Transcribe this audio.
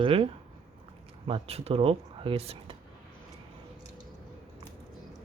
맞추도록 하겠습니다.